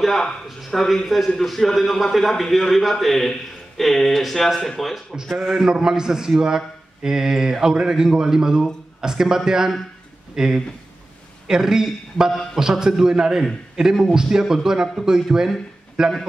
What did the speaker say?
Ja, ez euskalgintza, ez instituzioa denok batera bide orri bat zehazteko, ez? Euskararen normalizazioak aurrera egingo baldin badu, azken batean herri bat osatzen duenaren eremu guztia kontuan hartuko dituen plan.